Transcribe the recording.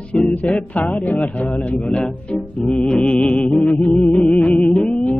신세 타령을 하는구나.